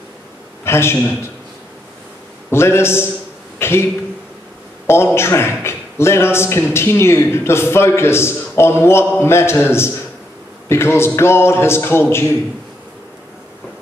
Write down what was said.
Passionate. Let us keep on track. Let us continue to focus on what matters, because God has called you.